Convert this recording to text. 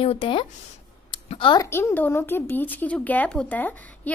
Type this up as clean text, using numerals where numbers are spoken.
होते हैं और इन दोनों के बीच की जो गैप होता है ये।